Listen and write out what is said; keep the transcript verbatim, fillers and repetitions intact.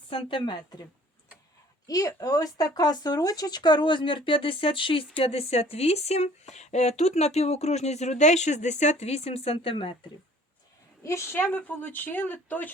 Сантиметрів. І ось така сорочечка, розмір п'ятдесят шість п'ятдесят вісім. Е, Тут напівокружність грудей шістдесят вісім сантиметрів. І ще ми отримали точно.